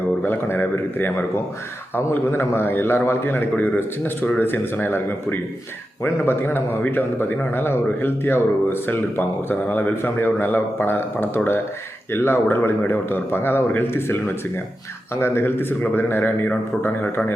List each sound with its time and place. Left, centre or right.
0.3 s a man's voice: left